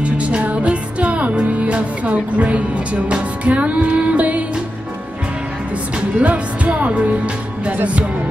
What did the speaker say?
To tell the story of how great a love can be. The sweet love story that is.